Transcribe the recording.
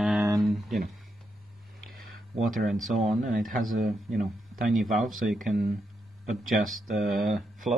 And, you know, water and so on, and it has a, you know, tiny valve so you can adjust the flow.